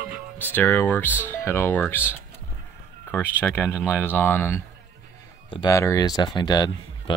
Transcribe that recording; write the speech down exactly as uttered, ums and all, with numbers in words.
Stereo works, it all works. Of course, check engine light is on and the battery is definitely dead.